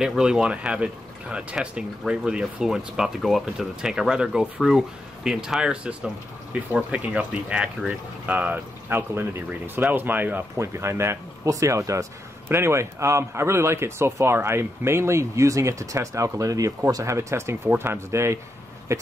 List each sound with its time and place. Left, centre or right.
0.0 s speech: centre; by 10.4 s right
10.6 s speech: right
12.4 s speech: right